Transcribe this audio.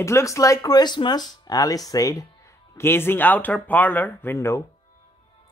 "It looks like Christmas," Alice said, gazing out her parlor window.